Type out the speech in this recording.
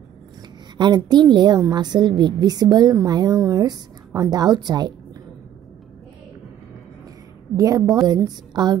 and a thin layer of muscle with visible myomeres on the outside. Their organs are